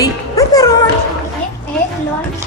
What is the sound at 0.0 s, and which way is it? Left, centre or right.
Music, centre.